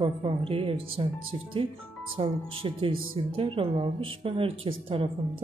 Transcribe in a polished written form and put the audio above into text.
Fahriye Evcen çifti Çalıkuşu dizisinde rol almış ve herkes tarafından.